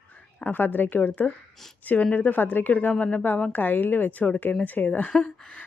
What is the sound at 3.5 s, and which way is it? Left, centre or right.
Speech, left.